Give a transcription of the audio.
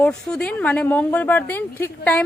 পরশু দিন মানে মঙ্গলবার দিন ঠিক টাইম।